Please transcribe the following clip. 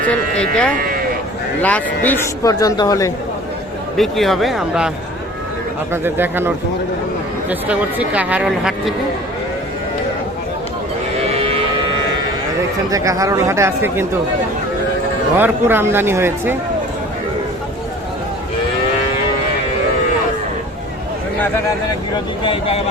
এইটা লাস্ট 20 পর্যন্ত হলে বিক্রি হবে। আমরা আপনাদের দেখানোর চেষ্টা করছি কাহারোল হাট থেকে। দেখছেন যে কাহারোল হাটে আজকে কিন্তু ভরপুর আমদানি হয়েছে।